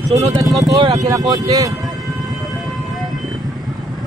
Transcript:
Sunog el motor, aqui na coche.